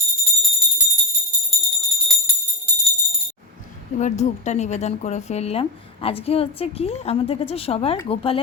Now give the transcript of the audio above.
এবার ধূপটা নিবেদন করে ফেললাম। আজকে হচ্ছে কি আমাদের কাছে সবার গোপালের।